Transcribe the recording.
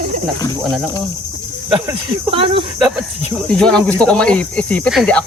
Natuyuan na lang oh. Dapat si Juan. Dapat si Juan. Si Juan ang gusto ko maisipit, hindi ako.